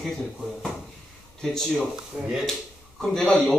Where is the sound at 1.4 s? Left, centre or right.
Centre.